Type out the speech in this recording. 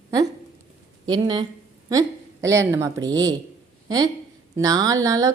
ஆ? என்ன? ஆ? விளையாடணுமா அப்படி? ஆ? 4 நாளாக.